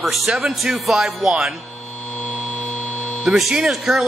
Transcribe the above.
7251. The machine is currently